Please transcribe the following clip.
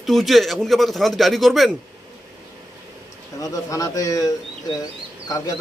হচ্ছে এখন কি আপনার থানাতে ডায়েরি করবেন? এখন তো থানাতে কালকে।